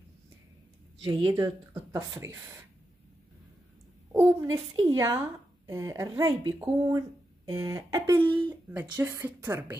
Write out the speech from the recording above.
جيدة التصريف. وبنسقيها، الري بيكون قبل ما تجف التربة.